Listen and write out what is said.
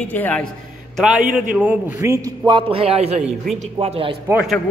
R$ 20. Traíra de lombo, R$ 24 aí, R$ 24. Posta.